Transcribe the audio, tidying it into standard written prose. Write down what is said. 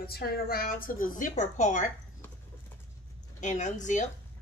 Turn it around to the zipper part and unzip.